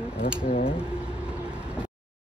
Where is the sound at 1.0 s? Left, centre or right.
Centre.